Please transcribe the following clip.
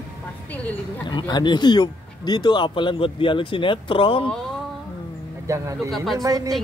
Pasti lilinnya ada. Ada dia itu apalan buat dialog sinetron. Oh. Lu Jangan ini mainin. kapan syuting?